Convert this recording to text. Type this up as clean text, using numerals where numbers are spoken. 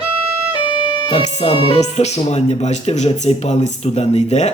Так само розташування, бачите, вже цей палець туди не йде.